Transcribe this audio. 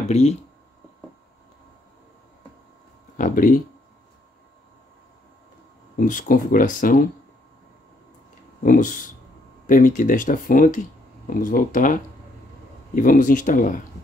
Abrir. Abrir. Vamos configuração. Vamos permitir desta fonte. Vamos voltar e vamos instalar.